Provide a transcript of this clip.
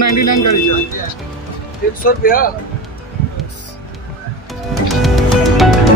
99 का लीजिए। 100 रुपया।